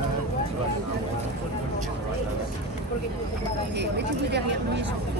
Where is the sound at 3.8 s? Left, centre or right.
Right.